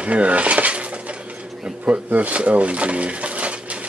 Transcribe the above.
Here and put this LED.